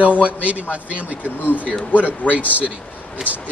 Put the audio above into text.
Know what? Maybe my family can move here. What a great city. It's